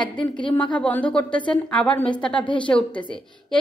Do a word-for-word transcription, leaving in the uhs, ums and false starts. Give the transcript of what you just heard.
একদিন ক্রিম মাখা বন্ধ করতেছেন, আবার মেস্তাটা ভেসে উঠতেছে। এই।